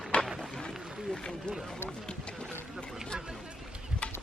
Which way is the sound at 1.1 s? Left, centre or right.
Left.